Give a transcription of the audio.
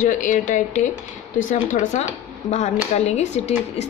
जो air tight है तो इसे हम थोड़ा सा बाहर निकालेंगे। सीटी इस